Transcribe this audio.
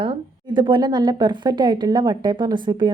ഇതുപോലെ നല്ല പെർഫെക്റ്റ് ആയിട്ടുള്ള വട്ടയപ്പം റെസിപ്പി.